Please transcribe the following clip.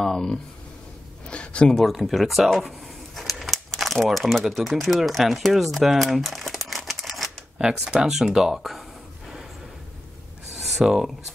Single board computer itself, or Omega2 computer, and here's the expansion dock. So